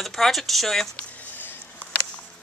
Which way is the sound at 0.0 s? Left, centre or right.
Centre.